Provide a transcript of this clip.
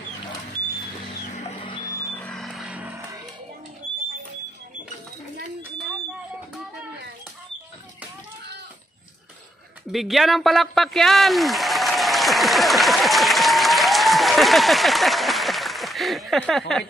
Bigyan ng palakpak yan! Okay.